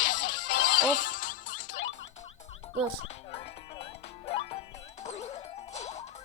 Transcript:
Of. Dur.